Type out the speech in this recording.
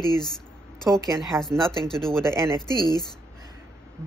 Token has nothing to do with the NFTs.